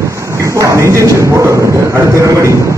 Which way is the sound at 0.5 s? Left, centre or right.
Right.